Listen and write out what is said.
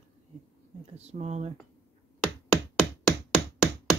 Make a smaller.